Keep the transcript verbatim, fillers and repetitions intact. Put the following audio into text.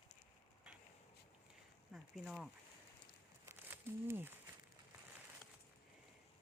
น่ะพี่น้อง นี่